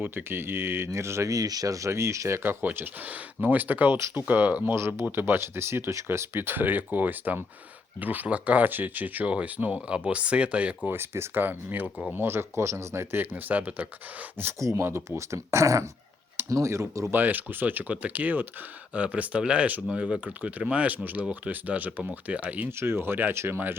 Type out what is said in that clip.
Такі і нержавіюча, ржавіюча, яка хочеш. Ну, ось така от штука може бути, бачите, сіточка з-під якогось там друшлака чи чогось, ну, або сита якогось піска мілкого. Може кожен знайти, як не в себе, так в кума, допустим. Ну і рубаєш кусочок от такий от, представляєш, одною викруткою тримаєш, можливо, хтось даже допомогти, а іншою горячою майже.